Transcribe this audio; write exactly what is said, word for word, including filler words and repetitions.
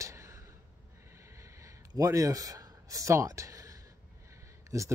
What if thought is the